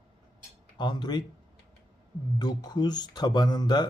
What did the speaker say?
Android 9 tabanında.